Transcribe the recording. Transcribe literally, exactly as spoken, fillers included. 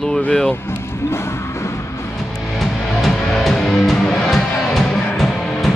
Louisville.